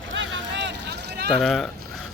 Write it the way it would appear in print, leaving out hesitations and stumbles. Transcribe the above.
তারা।